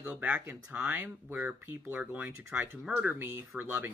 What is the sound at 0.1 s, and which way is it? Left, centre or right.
Speech, right.